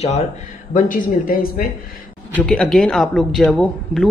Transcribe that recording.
4 bunches मिलते हैं इसमें, जो कि अगेन आप लोग जो है वो ब्लू।